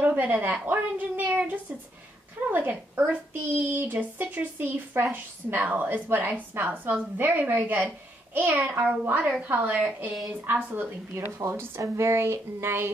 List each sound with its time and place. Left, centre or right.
0.0 s a woman's voice: right
10.4 s a woman's voice: right